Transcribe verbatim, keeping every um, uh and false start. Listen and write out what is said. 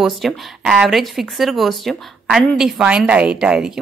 കോസ്റ്റും average fixed കോസ്റ്റും undefined ആയിട്ടായിരിക്കും.